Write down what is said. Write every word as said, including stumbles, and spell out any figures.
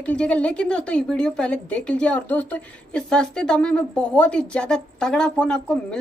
लीजिएगा। लेकिन दोस्तों ये वीडियो पहले देख लीजिए। और दोस्तों इस सस्ते दाम में बहुत ही ज़्यादा तगड़ा फोन आपको मिल।